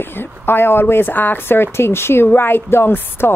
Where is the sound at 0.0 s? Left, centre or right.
Left.